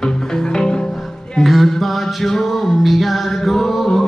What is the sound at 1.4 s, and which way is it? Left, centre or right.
Music, centre.